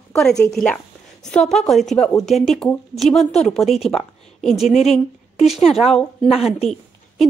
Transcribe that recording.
କରାଯାଇଥିଲା। ସଫା କରିଥିବା ଉଦ୍ୟାନଟିକୁ ଜୀବନ୍ତ ରୂପ ଦେଇଥିବା ଇଞ୍ଜିନିୟରିଂ କ୍ରିଷ୍ଣା ରାଓ ନାହାନ୍ତି।